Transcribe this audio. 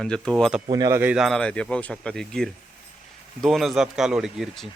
म्हणजे तो आता पुण्याला काही जाणार आहे. ते पाहू शकतात, ही गिर, दोनच दात कालवड गिरची.